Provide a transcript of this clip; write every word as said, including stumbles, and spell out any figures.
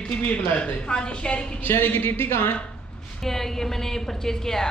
TT भी एक लाए थे। हाँ जी, शहरी की। शहरी की टीटी कहाँ है? ये ये मैंने परचेज किया।